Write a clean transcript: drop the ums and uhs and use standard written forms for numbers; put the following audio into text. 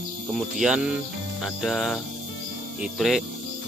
Kemudian ada iprik.